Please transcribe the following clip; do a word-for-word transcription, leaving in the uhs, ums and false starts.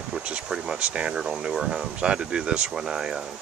Which is pretty much standard on newer homes. I had to do this when I uh,